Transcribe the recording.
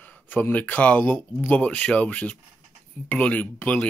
From the Carl Roberts Show, which is bloody brilliant.